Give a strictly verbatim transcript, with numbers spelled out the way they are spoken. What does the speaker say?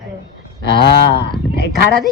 હા, એ ખારા.